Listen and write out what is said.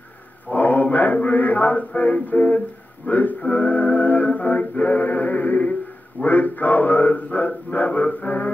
For memory has painted this perfect day with colours that never fade.